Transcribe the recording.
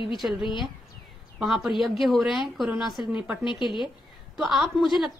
भी चल रही हैं, वहां पर यज्ञ हो रहे हैं कोरोना से निपटने के लिए। तो आप मुझे लगता